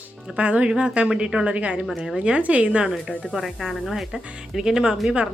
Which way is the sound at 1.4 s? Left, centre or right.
Right.